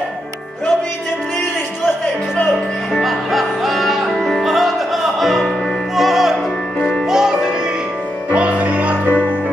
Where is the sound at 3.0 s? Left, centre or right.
Centre.